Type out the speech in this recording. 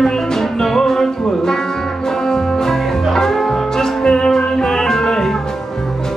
In the North Woods, just there in that lake.